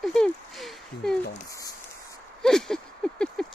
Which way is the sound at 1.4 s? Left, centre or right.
Centre.